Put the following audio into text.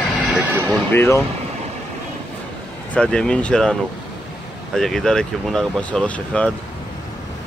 לכיוון בילו. צד ימין שלנו, הירידה לכיוון 431.